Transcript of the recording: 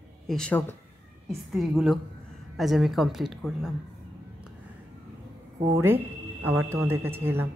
এইসব ইস্ত্রিগুলো আজ আমি কমপ্লিট করলাম, করে আবার তোমাদের কাছে এলাম।